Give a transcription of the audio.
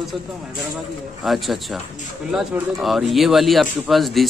सकता हूँ, हैदराबादी है। अच्छा। खुला छोड़ दे। और ये वाली आपके पास देसी।